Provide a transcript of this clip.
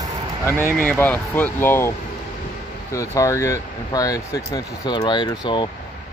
I'm aiming about a foot low to the target and probably 6 inches to the right or so.